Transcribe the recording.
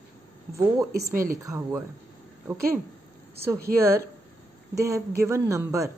वो इसमें लिखा हुआ है। Okay, so here they have given number.